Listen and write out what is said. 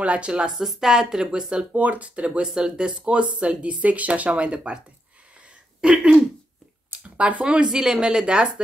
Acela să stea, trebuie să-l port, trebuie să-l descos, să-l disec și așa mai departe. Parfumul zilei mele de astăzi.